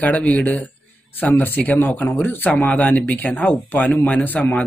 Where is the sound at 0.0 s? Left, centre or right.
Left.